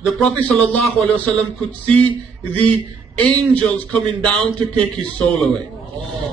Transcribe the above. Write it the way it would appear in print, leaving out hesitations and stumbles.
The Prophet ﷺ could see the angels coming down to take his soul away.